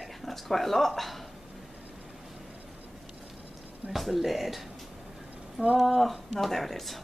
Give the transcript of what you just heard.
That's quite a lot. Where's the lid? Oh, no, there it is.